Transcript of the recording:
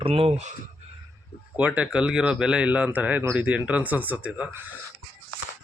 ಕೋಟೆ ಕಲ್ಗಿರೋ ಬೆಲೆ ಇಲ್ಲ ಅಂತಾರೆ. ನೋಡಿ, ಇದು ಎಂಟ್ರೆನ್ಸ್ ಅನ್ಸುತ್ತೆ ಇದು.